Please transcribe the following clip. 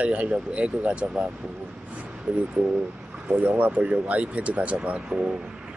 하려고 에그 가져가고, 그리고 뭐 영화 보려고 아이패드 가져가고.